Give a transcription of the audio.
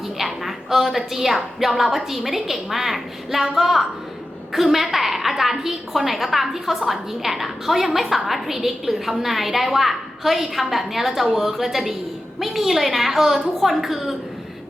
ยิง ad นะ เออแต่จีอะยอมรับว่าจีไม่ได้เก่งมาก แล้วก็ คือแม้แต่อาจารย์ที่คนไหนก็ตามที่เขาสอนยิง ad อะเขายังไม่สามารถ predict หรือทำนายได้ว่า เฮ้ยทำแบบเนี้ยแล้วจะ work แล้วจะดี ไม่มีเลยนะ เออ ทุกคนคือ